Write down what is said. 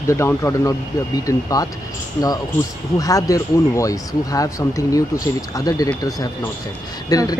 The downtrodden or beaten path, who have their own voice, who have something new to say which other directors have not said. Director.